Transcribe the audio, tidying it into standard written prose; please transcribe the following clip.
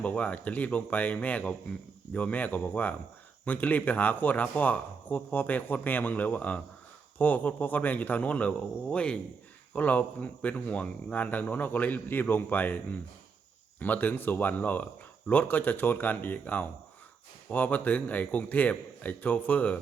บอกว่าจะรีบลงไปแม่ก็ โยมแม่ก็บอกว่ามึงจะรีบไปหาโคตรหาพ่อโคตรพ่อแม่โคตรแม่มึงเหรอวะ พ่อโคตรพ่อโคตรแม่อยู่ทางโน้นเหรอโอ้ยก็เราเป็นห่วงงานทางโน้นเราก็เลยรีบลงไป มาถึงสุวรรณเรารถก็จะชนกันอีกเอ้า พอมาถึงไอ้กรุงเทพไอ้โชเฟอร์